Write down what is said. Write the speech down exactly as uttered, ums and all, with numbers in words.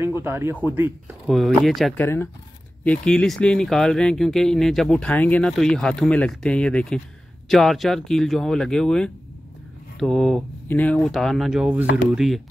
उतारी है खुद ही। तो ये चेक करें ना, ये कील इसलिए निकाल रहे हैं क्योंकि इन्हें जब उठाएंगे ना तो ये हाथों में लगते हैं। ये देखें चार चार कील जो है वो लगे हुए हैं, तो इन्हें उतारना जो है वो ज़रूरी है।